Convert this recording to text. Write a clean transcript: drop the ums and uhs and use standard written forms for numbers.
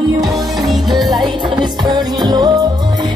You only need the light when it's burning low.